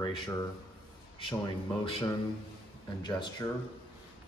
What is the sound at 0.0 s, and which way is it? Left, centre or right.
Speech, centre.